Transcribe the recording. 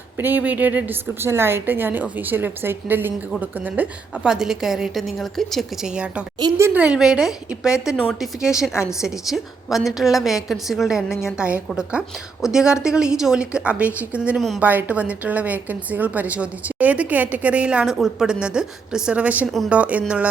പിന്നെ ഈ വീഡിയോയുടെ ഡിസ്ക്രിപ്ഷനിലായിട്ട് ഞാൻ ഒഫീഷ്യൽ വെബ്സൈറ്റിന്റെ ലിങ്ക് കൊടുക്കുന്നുണ്ട്. അപ്പോൾ അതിൽ കയറിയിട്ട് നിങ്ങൾക്ക് ചെക്ക് ചെയ്യാം കേട്ടോ. ഇന്ത്യൻ റെയിൽവേയുടെ ഇപ്പോഴത്തെ നോട്ടിഫിക്കേഷൻ അനുസരിച്ച് വന്നിട്ടുള്ള വേക്കൻസികളുടെ എണ്ണം ഞാൻ താഴെ കൊടുക്കാം. ഉദ്യോഗാർത്ഥികൾ ഈ ജോലിക്ക് അപേക്ഷിക്കുന്നതിന് മുമ്പായിട്ട് വന്നിട്ടുള്ള വേക്കൻസികൾ പരിശോധിച്ച് ഏത് കാറ്റഗറിയിലാണ് ഉൾപ്പെടുന്നത്, റിസർവേഷൻ ഉണ്ടോ എന്നുള്ള.